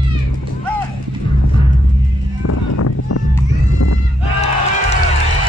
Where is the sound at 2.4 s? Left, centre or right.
Left.